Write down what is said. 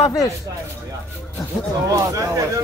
Fish.